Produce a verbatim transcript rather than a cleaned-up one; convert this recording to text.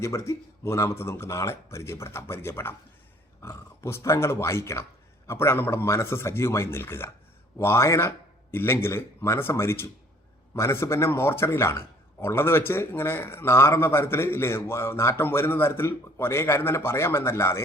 പരിചയപ്പെടുത്തി. മൂന്നാമത്തത് നമുക്ക് നാളെ പരിചയപ്പെടുത്താം പരിചയപ്പെടാം. ആ, പുസ്തകങ്ങൾ വായിക്കണം. അപ്പോഴാണ് നമ്മുടെ മനസ്സ് സജീവമായി നിൽക്കുക. വായന ഇല്ലെങ്കിൽ മനസ്സ് മരിച്ചു. മനസ്സ് പിന്നെ മോർച്ചറിയിലാണ്. ഉള്ളത് വെച്ച് ഇങ്ങനെ നാറുന്ന തരത്തിൽ, ഇല്ലേ, നാറ്റം വരുന്ന തരത്തിൽ ഒരേ കാര്യം തന്നെ പറയാമെന്നല്ലാതെ.